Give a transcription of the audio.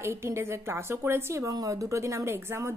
18 ডেজের ক্লাসও করেছি এবং দুটো দিন আমরা এক্সামও।